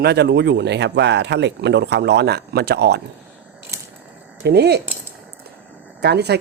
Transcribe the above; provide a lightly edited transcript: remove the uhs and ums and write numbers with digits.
น่าจะรู้อยู่นะครับว่าถ้าเหล็กมันโดนความร้อนอ่ะ มันจะอ่อน ทีนี้ การที่ใช้